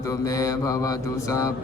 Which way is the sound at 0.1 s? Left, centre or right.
Centre.